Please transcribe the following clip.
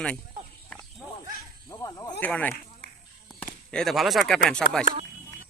নাই, নাই। এই তো ভালো শট ক্যাপ্টেন, সাব্বাস।